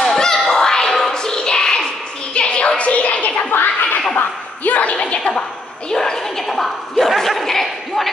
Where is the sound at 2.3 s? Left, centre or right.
Left.